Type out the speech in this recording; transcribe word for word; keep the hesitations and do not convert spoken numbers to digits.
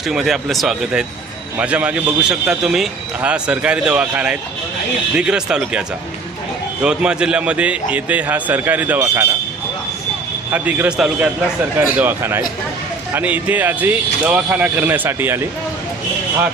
मध्ये आपलं स्वागत आहे. माझ्या मागे बघू शकता तुम्ही, हा सरकारी दवाखाना आहे दिग्रस तालुक्याचा. यवतमाळ जिल्ह्यामध्ये येथे हा सरकारी दवाखाना, हा दिग्रस तालुक्यातला सरकारी दवाखाना आहे आणि इथे आजी दवाखाना करण्यासाठी आले. हा.